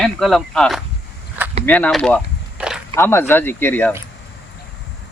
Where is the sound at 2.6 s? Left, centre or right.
Centre.